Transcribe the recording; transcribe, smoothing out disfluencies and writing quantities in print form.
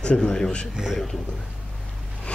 政府のやりようということで。